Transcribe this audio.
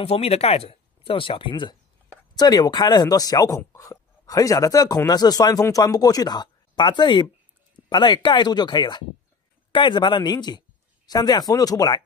蜂蜜的盖子，这种小瓶子，这里我开了很多小孔，很小的，这个孔呢是酸风钻不过去的哈，把这里把它给盖住就可以了，盖子把它拧紧，像这样风就出不来。